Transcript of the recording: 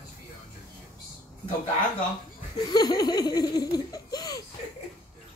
Thùng trả không con?